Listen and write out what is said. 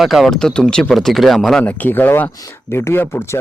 काय वाटतं? तुमची प्रतिक्रिया आम्हाला नक्की कळवा. भेटूया पुढच्या.